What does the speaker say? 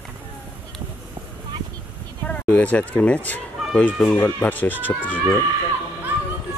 হয়ে গেছে আজকের match, West Bengal versus Chhattisgarh.